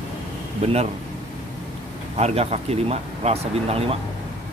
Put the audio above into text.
Bener, harga kaki 5, rasa bintang 5.